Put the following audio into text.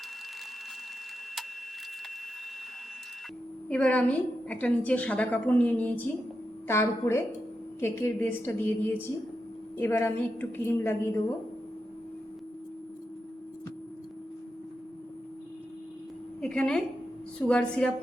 এবার আমি একটা নিচে সাদা কাপড় নিয়ে নিয়েছি, তার উপরে কেকের বেসটা দিয়ে দিয়েছি। এবার আমি একটু ক্রিম লাগিয়ে দেবো। এখানে সুগার সিরাপ।